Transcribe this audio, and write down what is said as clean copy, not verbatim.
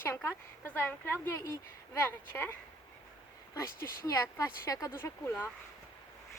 Siemka, pozdrawiam Klaudię i Wercie. Patrzcie śnieg, patrzcie, jaka duża kula.